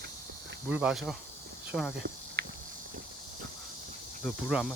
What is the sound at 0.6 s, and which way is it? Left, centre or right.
Cricket, centre.